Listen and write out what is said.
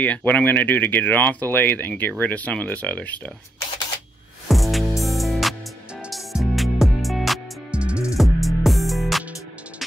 What I'm going to do to get it off the lathe and get rid of some of this other stuff.